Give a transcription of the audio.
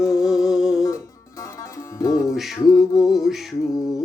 Boşu boşuna.